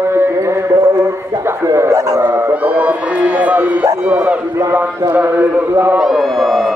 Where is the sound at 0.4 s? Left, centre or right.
Right.